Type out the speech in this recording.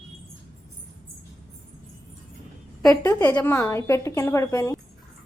పెట్టు తేజమ్మ, ఈ పెట్టు కింద పడిపోయినాయి.